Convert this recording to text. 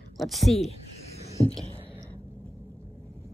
Let's see.